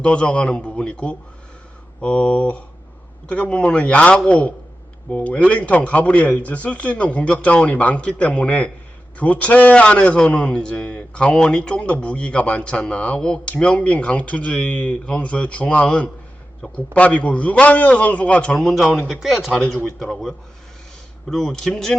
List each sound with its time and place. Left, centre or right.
0.0 s a man's voice: centre